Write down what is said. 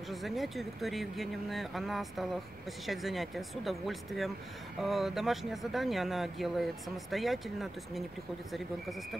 Уже занятию Виктории Евгеньевны она стала посещать занятия с удовольствием. Домашнее задание она делает самостоятельно, то есть мне не приходится ребенка заставлять.